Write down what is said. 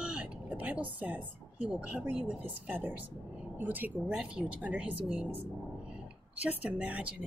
The Bible says he will cover you with his feathers. You will take refuge under his wings. Just imagine.